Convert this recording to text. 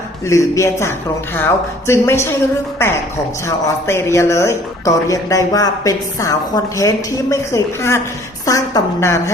หรือเบียร์จากรองเท้า จึงไม่ใช่เรื่องแปลกของชาวออสเตรเลียเลย ก็เรียกได้ว่าเป็นสาวคอนเทนต์ที่ไม่เคยพลาดสร้างตำนานให้